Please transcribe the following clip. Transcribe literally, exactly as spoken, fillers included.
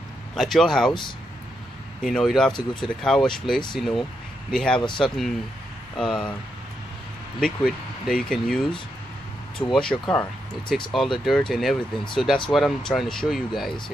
At your house. You know, you don't have to go to the car wash place. You know, they have a certain uh, liquid that you can use to wash your car. It takes all the dirt and everything. So that's what I'm trying to show you guys here.